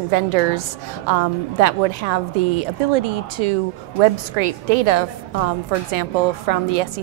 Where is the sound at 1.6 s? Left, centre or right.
Right.